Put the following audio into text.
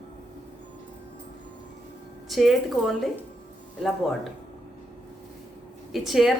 చేతికి ఓన్లీ ఇలా బార్డర్. ఈ చీర.